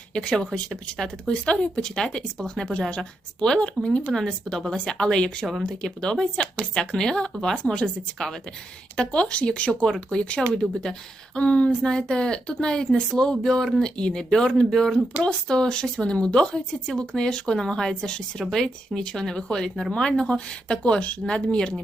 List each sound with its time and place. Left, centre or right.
0.1 s speech: centre
9.8 s speech: centre